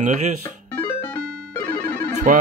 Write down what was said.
Nudges.